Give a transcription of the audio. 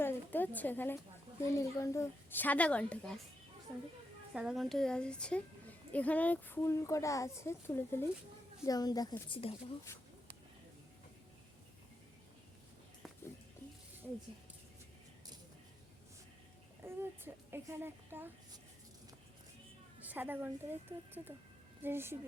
দেখতে পাচ্ছ এখানে নীলকণ্ঠ সাদা কণ্ঠ গাছ, সরি সাদা কণ্ঠ গাছ আছে। এখানে অনেক ফুল কটা আছে, তুলে ফেলি, যেমন দেখাচ্ছি দেখো। এই যে এখানে একটা সাদা কণ্ঠ দেখতে পাচ্ছ তো, রেসিপি।